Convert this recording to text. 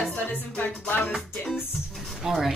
That is in fact loud as dicks. All right.